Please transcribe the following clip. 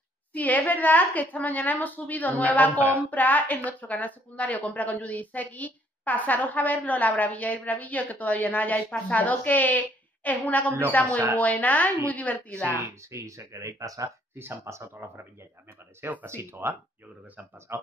Sí, es verdad que esta mañana hemos subido Una nueva compra en nuestro canal secundario, Compra con Judy Seki. Pasaros a verlo, la Bravilla y el Bravillo, que todavía no hayáis pasado, que es una comprita muy buena y muy divertida. Sí, se queréis pasar, sí se han pasado todas las bravillas ya, me parece, o casi todas. Yo creo que se han pasado.